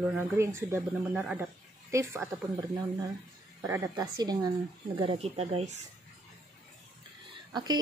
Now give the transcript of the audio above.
Luar negeri yang sudah benar-benar adaptif ataupun benar-benar beradaptasi dengan negara kita, guys. Oke,